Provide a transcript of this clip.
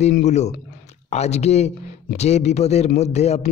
দিনগুলো। আজকে যে বিপদের মধ্যে আপনি।